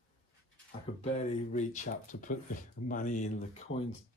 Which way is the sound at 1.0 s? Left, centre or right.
Left.